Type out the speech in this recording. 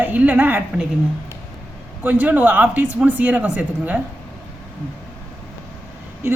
இல்லைன்னா ஆட் பண்ணிக்கோங்க. கொஞ்சோண்டு ஒரு 1/2 டீஸ்பூன் சீரகம் சேர்த்துக்குங்க. இது.